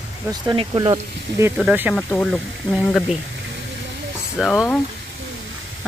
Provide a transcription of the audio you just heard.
Gusto ni Kulot, dito daw siya matulog ngayong gabi. So,